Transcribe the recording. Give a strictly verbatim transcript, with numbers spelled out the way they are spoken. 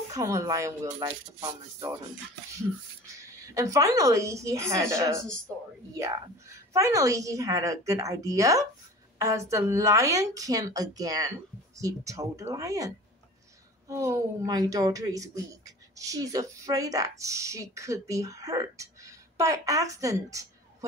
Come a lion will like a farmer's daughter? And finally, he had This is a just a story. Yeah. Finally, he had a good idea. As the lion came again, he told the lion, "Oh, my daughter is weak. She's afraid that she could be hurt by accident.